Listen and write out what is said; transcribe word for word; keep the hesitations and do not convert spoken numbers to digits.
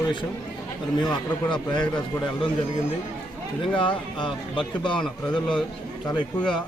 విషయం. మరి మేము అక్కడ కూడా ప్రయాగరాజ్ కూడా వెళ్ళడం జరిగింది. నిజంగా ఆ భక్తి భావన ప్రజల్లో చాలా ఎక్కువగా.